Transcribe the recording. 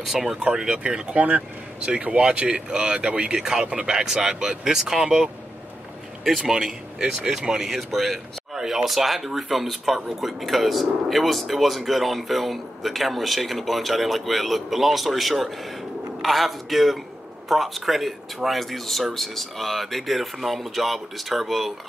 Somewhere carded up here in the corner so you can watch it. That way you get caught up on the backside. But this combo, it's money. It's money. It's bread. All right, y'all. So I had to refilm this part real quick because it wasn't good on film. The camera was shaking a bunch. I didn't like the way it looked. But long story short, I have to give props, credit to Ryan's Diesel Services. They did a phenomenal job with this turbo.